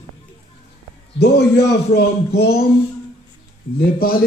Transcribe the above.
Though you are from Kom, Nepali,